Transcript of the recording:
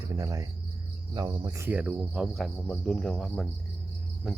จะเป็นอะไร เรามาเคลียร์ดูพร้อมกันมาลุ้นกันว่ามัน